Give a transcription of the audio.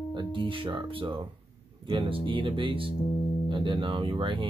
a D sharp. So again, it's E in the bass, and then your right hand.